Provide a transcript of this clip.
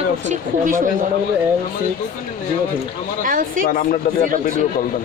করছি, খুবই সুন্দর। L603। L6 আপনারটা দিয়ে একটা ভিডিও কল দেন।